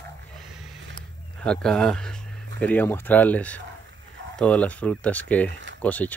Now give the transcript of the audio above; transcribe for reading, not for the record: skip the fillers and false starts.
Acá quería mostrarles todas las frutas que cosechamos.